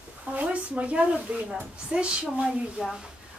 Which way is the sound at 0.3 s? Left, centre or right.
Right.